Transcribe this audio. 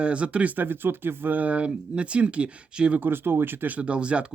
За 300% націнки, ще й використовуючи те, що дав взятку.